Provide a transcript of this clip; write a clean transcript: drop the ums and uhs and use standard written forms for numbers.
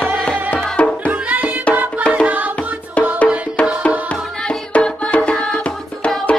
Rona li bapala motho wa wena. Rona li bapala motho wa.